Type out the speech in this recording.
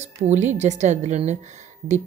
സ്പൂലി just അതിലൊന്ന് dip.